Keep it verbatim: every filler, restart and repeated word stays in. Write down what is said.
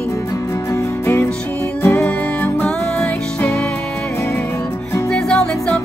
And she left my shame. There's only so.